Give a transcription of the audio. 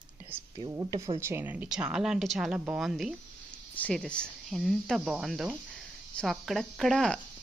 Beautiful chain అండి, చాలా అంటే చాలా బాగుంది. సీ this, ఎంత బాగుందో. సో అక్కడక్కడ.